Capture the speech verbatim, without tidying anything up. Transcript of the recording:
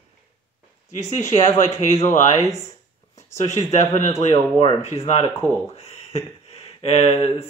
Do you see she has like hazel eyes? So she's definitely a warm. She's not a cool. Uh,